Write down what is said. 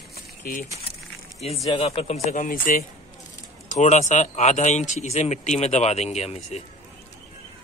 कि इस जगह पर कम से कम इसे थोड़ा सा आधा इंच इसे मिट्टी में दबा देंगे हम इसे।